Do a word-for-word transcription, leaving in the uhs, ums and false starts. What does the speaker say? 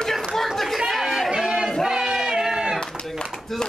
Just work the concession!